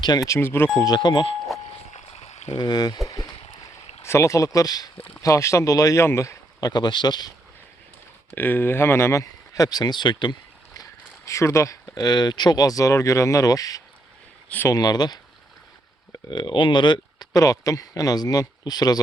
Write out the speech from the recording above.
İçimiz buruk olacak ama salatalıklar pH'tan dolayı yandı arkadaşlar. Hemen hemen hepsini söktüm. Şurada çok az zarar görenler var sonlarda. Onları bıraktım. En azından bu süre.